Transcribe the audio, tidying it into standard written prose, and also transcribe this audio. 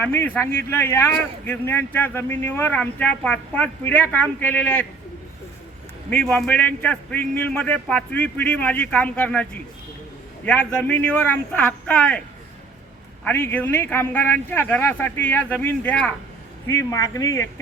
आम्ही सांगितलं, या गिरण्यांच्या जमिनीवर आमच्या पाच पाच पिढ्या काम केलेल्या आहेत. मी बॉम्बे डाईंगच्या स्प्रिंग मिलमध्ये पाचवी पिढी माझी काम करण्याची. या जमिनीवर आमचा हक्क आहे आणि गिरणी कामगारांच्या घरासाठी या जमीन द्या, ही मागणी.